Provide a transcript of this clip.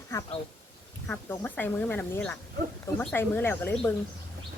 หับเอา หับตกมาใส่มือแม่น้ำนี้ล่ะตกมาใส่มือแล้วก็เลยเบิ่ง